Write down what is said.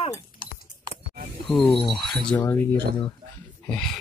Raja Wali, Raja Wali.